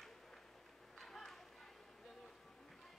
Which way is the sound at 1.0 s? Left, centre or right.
Centre.